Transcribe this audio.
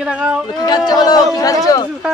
কি খাচ্ছ বলো, কি খাচ্ছ?